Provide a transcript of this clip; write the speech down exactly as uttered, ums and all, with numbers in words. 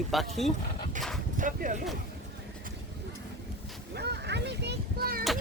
পাখি। আমি দেখবো।